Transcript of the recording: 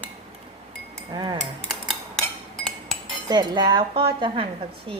เสร็จแล้วก็จะหั่นผักชี